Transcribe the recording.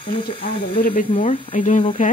I need to add a little bit more. Are you doing okay?